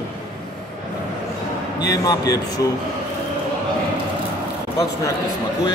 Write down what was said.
Nie ma pieprzu. Zobaczmy, jak to smakuje.